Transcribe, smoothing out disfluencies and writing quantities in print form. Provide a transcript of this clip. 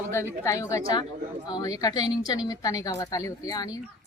14 वित्त आयोगाच्या एका ट्रेनिंगच्या निमित्ताने गावात आले होते आणि.